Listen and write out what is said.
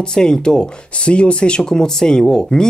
繊維と水溶性食物繊維を2